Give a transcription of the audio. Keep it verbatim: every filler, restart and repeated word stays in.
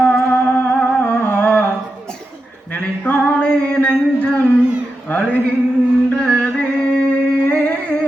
நினைத்தாலே நெஞ்சம் அழுகின்றதே.